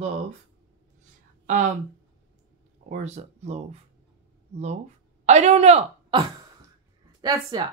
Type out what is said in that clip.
Love. Or is it Love? Love? I don't know. That's, yeah.